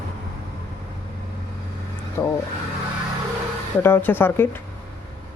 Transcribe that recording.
তো এটা হচ্ছে সার্কিট।